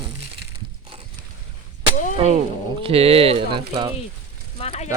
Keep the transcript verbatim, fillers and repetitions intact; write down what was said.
โอ้โอเคนะครับ มาให้